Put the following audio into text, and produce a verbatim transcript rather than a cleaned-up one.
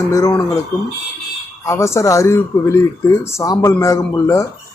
நிறுவனங்களுக்கும் அவசர அறிவிப்பு வெளியிட்டு சாம்பல் மேகம் உள்ள.